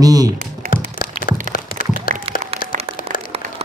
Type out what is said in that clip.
Ni.